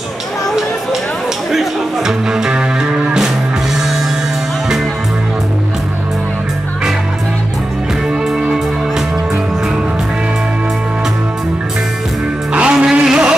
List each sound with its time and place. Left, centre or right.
1.5 s music: centre
12.5 s music: right